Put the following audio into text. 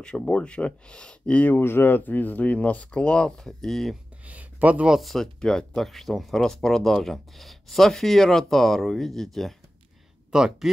Больше. И уже отвезли на склад. И по 25. Так что распродажа. София Ротару, видите? Так,